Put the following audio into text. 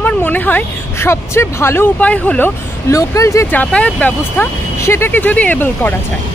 আমার মনে হয় সবচেয়ে ভালো উপায় হলো লোকাল যে যাতায়াত ব্যবস্থা সেটাকে যদি এবল করা যায়।